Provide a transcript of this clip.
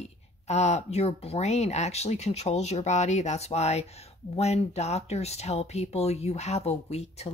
Your brain actually controls your body. That's why when doctors tell people you have a week to